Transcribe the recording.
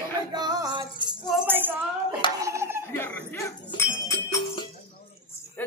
Oh my God. Oh my God.